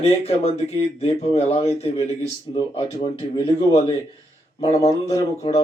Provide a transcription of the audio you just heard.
అనేక మందికి దీపం ఎలాగైతే వెలిగిస్తుందో అటువంటి వెలుగు వలె మనమందరము కూడా.